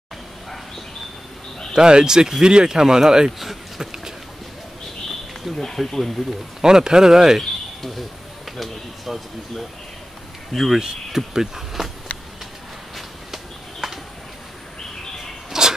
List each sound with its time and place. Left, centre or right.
1.8 s speech: right
3.3 s speech: centre
5.5 s speech: centre
6.6 s speech: right
8.5 s speech: centre
12.9 s walk: centre
15.0 s a sound: centre
15.5 s a sound: centre